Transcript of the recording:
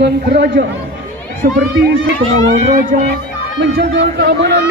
Kerajaan seperti pengawal raja menjaga keamanan.